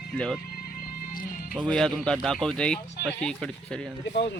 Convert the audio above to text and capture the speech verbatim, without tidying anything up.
होत. बघूया, तुमका दाखवते कशी इकडची शर्यत.